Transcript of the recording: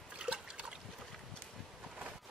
(no speech)